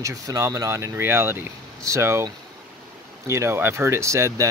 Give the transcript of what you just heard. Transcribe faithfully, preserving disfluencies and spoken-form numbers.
Of phenomenon in reality. So, you know, I've heard it said that.